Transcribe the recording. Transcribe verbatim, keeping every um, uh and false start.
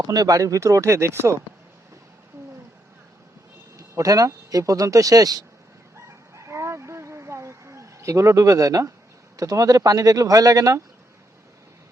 কখনো বাড়ির ভিতর ওঠে দেখছো? ওঠে না? এই পর্যন্ত শেষ। এগুলো ডুবে যায় না? তো তোমাদের পানি দেখলে ভয় লাগে না?